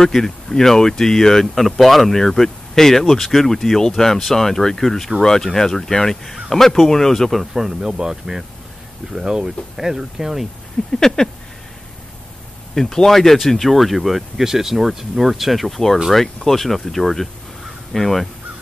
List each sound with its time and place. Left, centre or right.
0.0 s speech: centre
7.3 s speech: centre
10.9 s speech: centre
12.7 s speech: centre